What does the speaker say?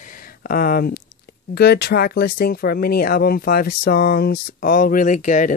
Good track listing for a mini album, 5 songs, all really good.